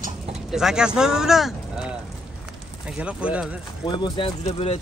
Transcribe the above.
Zakaz nomi bilan? Ha. Akalar, qo'ylarni. Qo'y bo'lsa ham juda bo'lak.